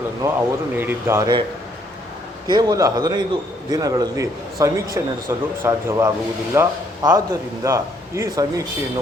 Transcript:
ಅವರು ನೀಡಿದ್ದಾರೆ. ಕೇವಲ 15 ದಿನಗಳಲ್ಲಿ ಸಮೀಕ್ಷೆ ನಡೆಸಲು ಸಾಧ್ಯವಾಗುವುದಿಲ್ಲ. ಆದ್ದರಿಂದ ಈ ಸಮೀಕ್ಷೆಯನ್ನು.